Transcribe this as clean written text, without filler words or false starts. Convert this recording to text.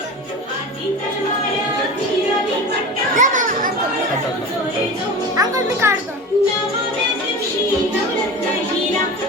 Uncle, मी काढतो.